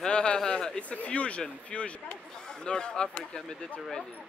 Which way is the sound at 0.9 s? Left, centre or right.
Left.